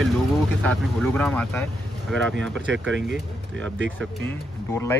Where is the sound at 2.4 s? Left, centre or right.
Right.